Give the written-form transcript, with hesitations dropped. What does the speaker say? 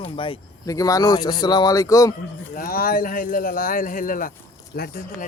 ভাই। নাকি মানুষ? আসসালামু আলাইকুম। লা ইলাহা ইল্লাল্লাহ, লা ইলাহা ইল্লাল্লাহ। লাইট দেন তো।